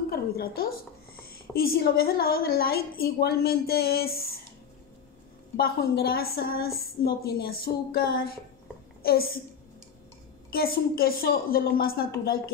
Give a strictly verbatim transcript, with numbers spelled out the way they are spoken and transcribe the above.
En carbohidratos. Y si lo ves del lado del light, igualmente es bajo en grasas, no tiene azúcar, es que es un queso de lo más natural que